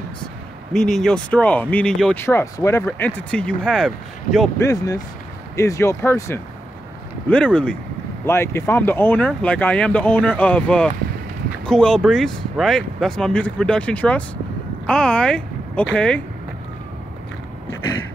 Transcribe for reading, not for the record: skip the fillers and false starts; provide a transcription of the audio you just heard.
Meaning your straw, meaning your trust, whatever entity you have, your business is your person. Literally. Like if I'm the owner, like I am the owner of Cool Breeze, right? That's my music production trust. Okay.